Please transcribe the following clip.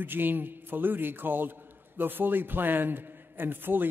Eugene Faludi called the fully planned and fully